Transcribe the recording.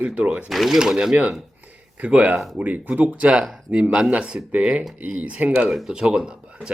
읽도록 하겠습니다. 이게 뭐냐면 그거야. 우리 구독자님 만났을 때 이 생각을 또 적었나 봐. 자,